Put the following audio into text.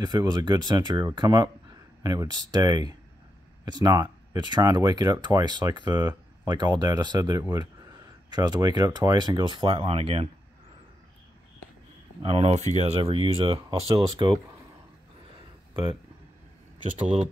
If it was a good sensor, it would come up and it would stay. It's not. It's trying to wake it up twice, like ALLDATA said that it would. Tries to wake it up twice and goes flatline again. I don't know if you guys ever use a oscilloscope, but just a little